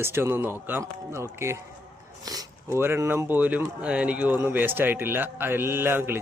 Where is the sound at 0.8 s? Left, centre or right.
Right.